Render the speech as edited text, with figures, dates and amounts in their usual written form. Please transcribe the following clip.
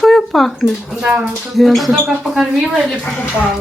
Пахне. Да, тут только покормила или покупала.